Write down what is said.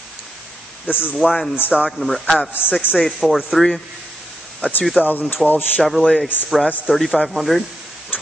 This is Len, stock number F6843, a 2012 Chevrolet Express 3500.